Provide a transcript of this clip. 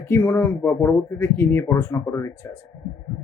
কি মনে পরবর্তীতে কি নিয়ে পড়াশোনা করার ইচ্ছা আছে?